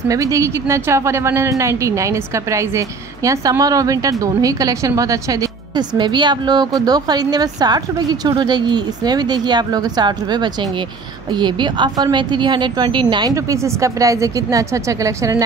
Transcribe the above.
इसमें भी देखिए कितना अच्छा ऑफर है, 199 इसका प्राइस है। यहाँ समर और विंटर दोनों ही कलेक्शन बहुत अच्छा है। इसमें भी आप लोगों को दो खरीदने में 60 रुपए की छूट हो जाएगी। इसमें भी देखिए आप लोगों को 60 रुपये बचेंगे। ये भी ऑफर में 329 रुपीज़ इसका प्राइस है। कितना अच्छा अच्छा कलेक्शन है।